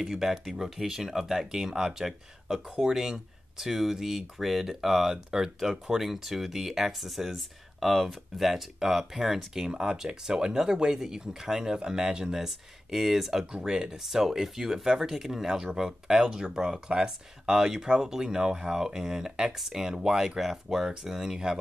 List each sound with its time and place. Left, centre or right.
0.0 s speech: centre